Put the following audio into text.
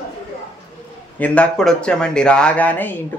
ఇందాక కూడా వచ్చామండి, రాగానే ఇంటికి.